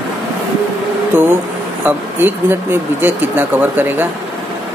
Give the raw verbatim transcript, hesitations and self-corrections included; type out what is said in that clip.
तो अब एक मिनट में विजय कितना कवर करेगा?